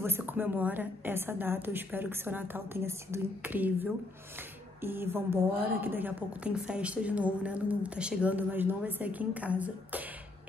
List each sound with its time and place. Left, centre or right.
0.0 s a woman's voice: centre